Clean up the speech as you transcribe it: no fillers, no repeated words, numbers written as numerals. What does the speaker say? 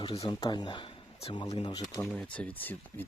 Горизонтальна ця малина вже планується.